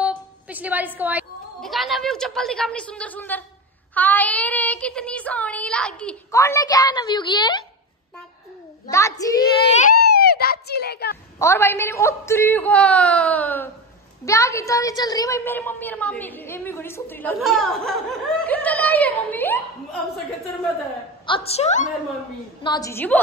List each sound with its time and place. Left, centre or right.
0.0 s a woman's voice: centre
3.9 s child singing: centre
8.9 s a woman's voice: centre
9.9 s a child's voice: left
11.3 s a woman's voice: centre
18.4 s child singing: centre
21.5 s a woman's voice: left